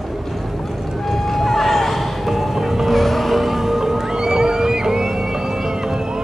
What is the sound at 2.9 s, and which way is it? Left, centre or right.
Music, centre.